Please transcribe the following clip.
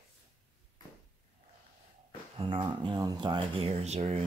Or not, you know, in 5 years or